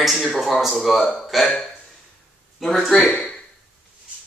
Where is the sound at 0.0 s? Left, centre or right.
Centre.